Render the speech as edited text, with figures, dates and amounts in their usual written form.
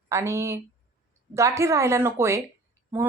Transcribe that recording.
आणि गाठी राहायला नको आहे म्हणून.